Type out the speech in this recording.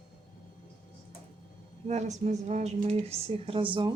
Зараз ми зважимо їх всіх разом.